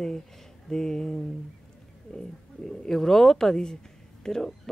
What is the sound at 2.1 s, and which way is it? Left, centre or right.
A woman's voice, centre.